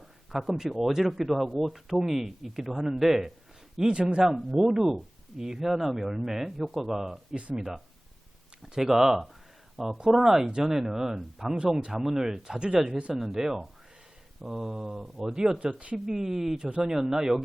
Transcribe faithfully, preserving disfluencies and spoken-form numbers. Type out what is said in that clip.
가끔씩 어지럽기도 하고 두통이 있기도 하는데 이 증상 모두 이 회화나무 열매 효과가 있습니다. 제가 어, 코로나 이전에는 방송 자문을 자주자주 했었는데요. 어, 어디였죠? 티비 조선이었나? 여기.